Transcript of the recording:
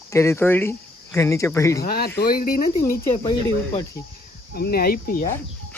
કેરી તોડી કે નીચે પડી? હા, તોયડી નથી, નીચે પડી ઉપરથી અમને આપી યાર.